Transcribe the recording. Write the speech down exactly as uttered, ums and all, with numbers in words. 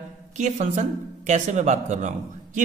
कि ये फंक्शन कैसे मैं बात कर रहा हूं। ये।